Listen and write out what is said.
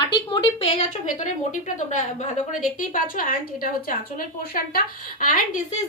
Batik motive পেয়ে যাচ্ছ, ভেতরের মোটিভটা তোমরা ভালো করে দেখতেই পাচ্ছ। অ্যান্ড এটা হচ্ছে আঁচলের পোর্শনটা, and this is